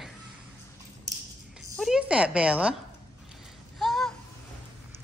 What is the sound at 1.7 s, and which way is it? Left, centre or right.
Speech, centre.